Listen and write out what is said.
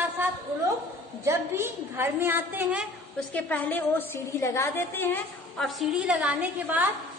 साथ वो लोग जब भी घर में आते हैं उसके पहले वो सीढ़ी लगा देते हैं और सीढ़ी लगाने के बाद।